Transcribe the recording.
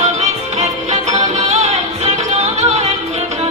একলা চলো, একলা চলো, একলা।